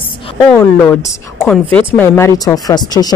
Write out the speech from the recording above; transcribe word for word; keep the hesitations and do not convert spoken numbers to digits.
Oh Lord, convert my marital frustration.